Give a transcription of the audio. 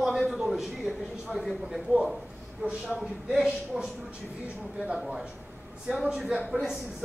Uma metodologia que a gente vai ver com o Nepô, que eu chamo de desconstrutivismo pedagógico. Se eu não tiver precisão